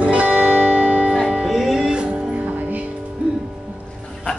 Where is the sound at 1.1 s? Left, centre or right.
Centre.